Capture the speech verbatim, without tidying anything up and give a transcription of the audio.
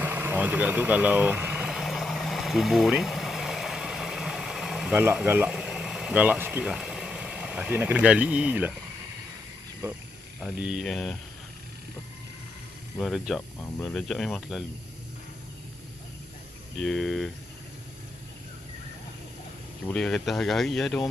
Orang cakap tu kalau kubur ni galak-galak, galak sikit lah. Asyik nak kena gali je lah. Sebab hari eh, bulan Rejab, ha, bulan Rejab memang selalu dia, boleh kata hari-hari ada orang.